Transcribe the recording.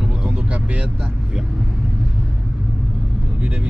No botão do capeta. Yeah. Ele vira.